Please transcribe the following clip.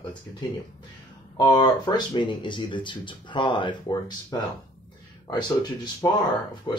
Let's continue. Our first meaning is either to deprive or expel. All right, so to disbar, of course,